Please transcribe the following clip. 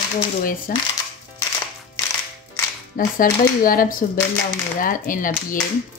Algo gruesa. La sal va a ayudar a absorber la humedad en la piel.